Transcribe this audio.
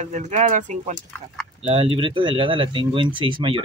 Delgadas, ¿en cuánto está? La libreta delgada la tengo en 6 mayores.